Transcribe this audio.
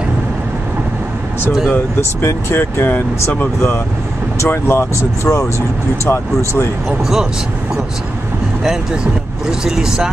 So the spin kick and some of the joint locks and throws you taught Bruce Lee? Of course, of course. And Bruce Lee son.